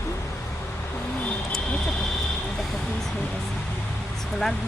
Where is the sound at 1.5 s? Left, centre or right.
Centre.